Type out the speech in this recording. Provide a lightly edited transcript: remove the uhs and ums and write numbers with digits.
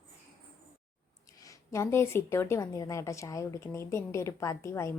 ഞാൻ ദേ സിറ്റൗട്ടിൽ വന്നിരുന്ന കേട്ടോ ചായ കുടിക്കുന്നത്. ഇതെന്റെ ഒരു പതിവായി.